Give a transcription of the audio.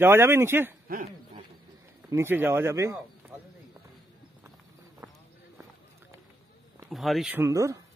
যাওয়া যাবে নিচে? নিচে যাওয়া যাবে। ভারী সুন্দর।